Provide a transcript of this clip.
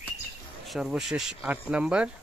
সর্বশেষ 8 নাম্বার।